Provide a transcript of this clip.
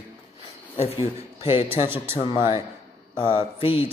If you pay attention to my feeds.